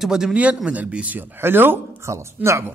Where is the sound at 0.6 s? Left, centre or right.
Right.